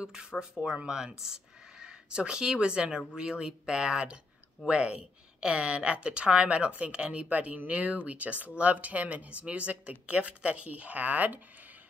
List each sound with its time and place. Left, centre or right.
0.0 s a woman's voice: centre; by 11.4 s right